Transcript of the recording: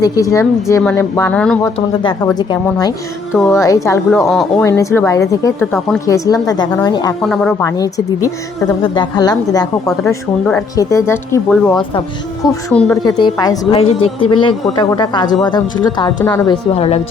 দেখিয়েছিলাম যে মানে বানানোর পর তোমাদের দেখাবো যে কেমন হয়। তো এই চালগুলো ও এনেছিল বাইরে থেকে, তো তখন খেয়েছিলাম, তাই দেখানো হয়নি। এখন আবারও বানিয়েছে দিদি, তো তোমাদের দেখালাম যে দেখো কতটা সুন্দর আর খেতে জাস্ট কি বলবো অসাম, খুব সুন্দর খেতে এই পায়েসগুলো। এই যে দেখতে পেলে গোটা গোটা কাজু বাদাম ছিল, তার জন্য আরও বেশি ভালো লাগছে।